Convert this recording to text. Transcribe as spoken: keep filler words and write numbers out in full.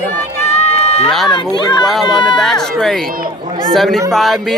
Deanna moving well on the back straight. seventy-five meters.